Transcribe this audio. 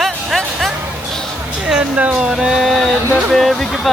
എന്റെ മോനെ, എന്റെ ബേബിക്ക്.